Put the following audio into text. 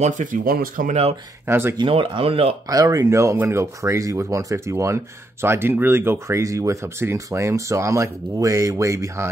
151 was coming out, and I was like, you know what? I already know I'm going to go crazy with 151, so I didn't really go crazy with Obsidian Flames, so I'm like way, way behind.